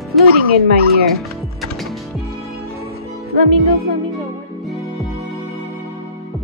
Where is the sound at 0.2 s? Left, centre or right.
Right.